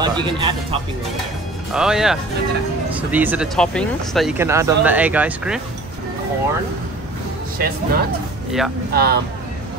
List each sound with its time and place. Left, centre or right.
0.0 s speech: centre
1.7 s speech: centre
7.5 s speech: right
8.5 s speech: centre
8.9 s speech: right